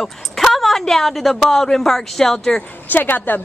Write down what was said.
Come on down to the Baldwin Park Shelter. Check out the